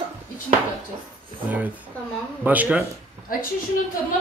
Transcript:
İçine katacağız. Evet. Tamam. Başka? Açın şunun tadına.